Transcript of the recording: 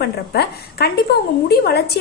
பண்றப்ப கண்டிப்பா உங்க முடி வளர்ச்சி.